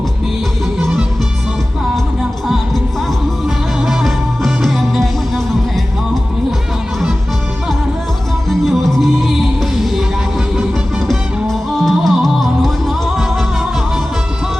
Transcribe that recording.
มี สบตามันดังภาพเป็นฟัง แก้มแดงมันดังน้องแผ่น้องเพื่อน บ้านเราเจ้านั้นอยู่ที่ ใด โอ้ นวลน้องขอ